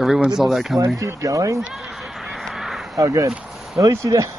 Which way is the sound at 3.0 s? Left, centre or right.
Right.